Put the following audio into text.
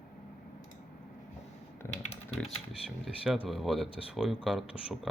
Так, 3080, ви вводите свою карту, шукаєте.